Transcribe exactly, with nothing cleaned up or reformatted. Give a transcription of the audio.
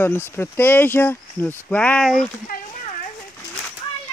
Nos proteja, nos guarde. Caiu uma árvore aqui.